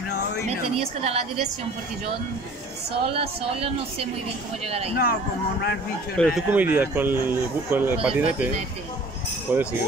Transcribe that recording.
Me tenías que dar la dirección porque yo sola, sola no sé muy bien cómo llegar ahí. No, como no has dicho Pero tú cómo irías con el patinete? Patinete. Puedes ir.